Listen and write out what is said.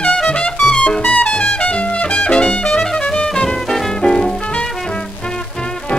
(no speech)